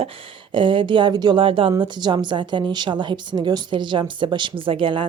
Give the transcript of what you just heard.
Diğer videolarda anlatacağım zaten, inşallah hepsini göstereceğim size başımıza gelen.